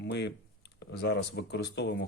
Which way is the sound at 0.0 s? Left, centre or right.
Left.